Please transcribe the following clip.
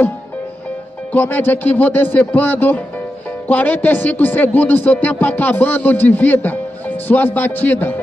Comédia que vou decepando. 45 segundos, seu tempo acabando de vida. Suas batidas.